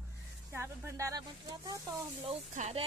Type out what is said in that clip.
यहाँ पे भंडारा बन रहा था तो हम लोग खा रहे हैं।